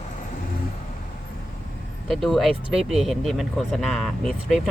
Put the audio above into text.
แต่ดูไอ้ strip ดิเห็นดิมันโฆษณา มี strip.